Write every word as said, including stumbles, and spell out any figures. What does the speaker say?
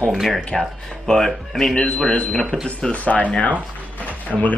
Whole mirror cap. But I mean, it is what it is. We're gonna put this to the side now, and we're gonna